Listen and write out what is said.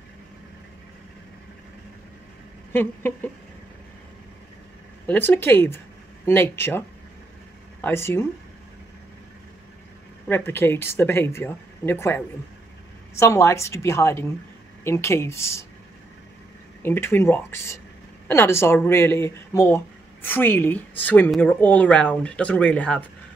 Lives in a cave. Nature, I assume, replicates the behavior in the aquarium. Some likes to be hiding in caves, in between rocks, and others are really more freely swimming all around, doesn't really have